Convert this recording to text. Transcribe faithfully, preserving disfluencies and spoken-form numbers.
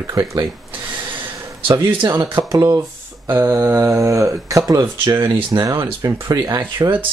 Quickly. So I've used it on a couple of uh, couple of journeys now, and it's been pretty accurate.